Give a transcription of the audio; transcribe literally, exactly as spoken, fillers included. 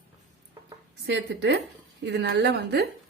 சேர்த்துட்டு இது நல்லா வந்து.